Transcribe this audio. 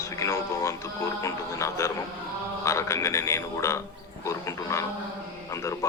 సుఖినో భవంతు కోరుకుంటుంది నా ధర్మం. ఆ రకంగానే నేను కూడా కోరుకుంటున్నాను. అందరూ.